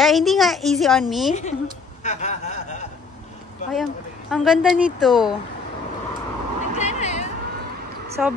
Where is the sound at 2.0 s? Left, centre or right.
Left.